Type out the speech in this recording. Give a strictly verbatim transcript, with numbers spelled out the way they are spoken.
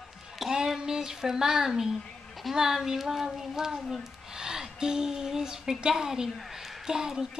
M is for mommy. Mommy, mommy, mommy. D is for daddy. Daddy,